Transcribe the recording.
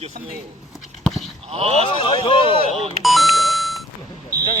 3대 1. 아, 나이스.